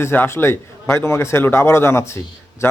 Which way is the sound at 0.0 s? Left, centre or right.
Left.